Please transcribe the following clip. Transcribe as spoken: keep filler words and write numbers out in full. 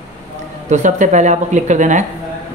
तो सबसे पहले आपको क्लिक कर देना है।